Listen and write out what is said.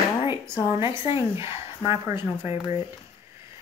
Alright, so next thing, my personal favorite.